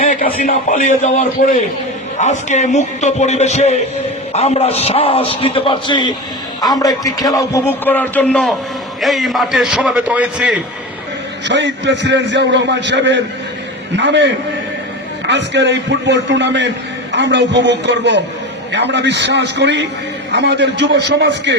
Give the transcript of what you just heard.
শেখ হাসিনা পালিয়ে যাওয়ার পরে আজকে মুক্ত পরিবেশে আমরা শ্বাস নিতে পারছি। আমরা একটি খেলা উপভোগ করার জন্য এই মাঠে সমবেত হয়েছি। শহীদ প্রেসিডেন্ট জিয়াউর রহমান সাহেবের নামে আজকের এই ফুটবল টুর্নামেন্ট আমরা উপভোগ করব। আমরা বিশ্বাস করি আমাদের যুব সমাজকে।